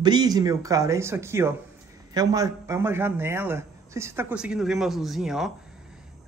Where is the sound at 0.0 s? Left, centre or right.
Centre.